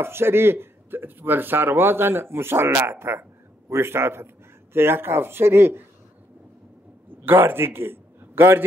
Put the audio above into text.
افسری، بل سربازن مسلح ات، اوشتات۔ یک افسری گاردگی، گاردگی۔